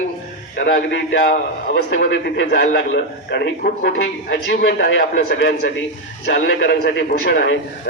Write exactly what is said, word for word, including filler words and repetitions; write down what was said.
त्यांना अगदी त्या अवस्थेमध्ये तिथे जायला लागलं, कारण ही खूप मोठी अचिव्हमेंट आहे आपल्या सगळ्यांसाठी, जालनेकरांसाठी भूषण आहे.